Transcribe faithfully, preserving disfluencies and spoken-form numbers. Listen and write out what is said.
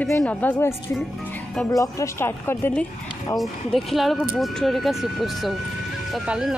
ସେଥିପାଇଁ ନେବାକୁ ଆସିଥିଲି। ତ ବ୍ଲଗ୍ଟା ଷ୍ଟାର୍ଟ କରିଦେଲି, ଆଉ ଦେଖିଲା ବେଳକୁ ବୁଟ୍ ହେରିକା ଶୁଖୁଛି ସବୁ। ତ କାଲି।